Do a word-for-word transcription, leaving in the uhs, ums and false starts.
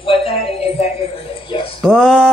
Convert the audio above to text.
Was that, and is that your verdict? Yes. Boo.